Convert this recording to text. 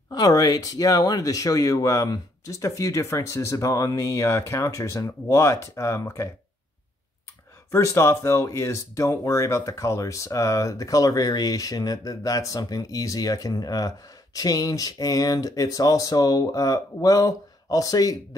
All right, yeah, I wanted to show you just a few differences about on the counters and what, okay. First off, though, is don't worry about the colors. The color variation, that's something easy I can change. And it's also, well, I'll say